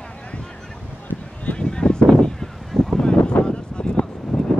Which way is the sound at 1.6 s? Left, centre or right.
Left.